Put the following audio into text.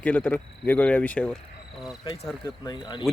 केलं तर वेगवेगळ्या विषयावर? काहीच हरकत नाही आणि.